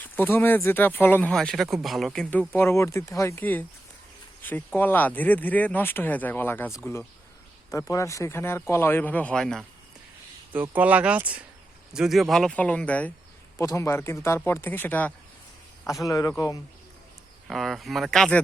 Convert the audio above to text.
প্রথমে যেটা ফলন হয় সেটা খুব ভালো, কিন্তু পরবর্তীতে হয় কি, সেই কলা ধীরে ধীরে নষ্ট হয়ে যায় কলা গাছগুলো। তারপর আর সেখানে আর কলা ওইভাবে হয় না। তো কলা গাছ যদিও ভালো ফলন দেয় প্রথমবার, কিন্তু তারপর থেকে সেটা আসলে ওইরকম মানে কাজে।